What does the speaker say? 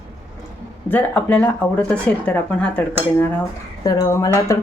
जर आपल्याला आवडत असेल तर आपण हा तडका देणार आहोत. तर मला तर.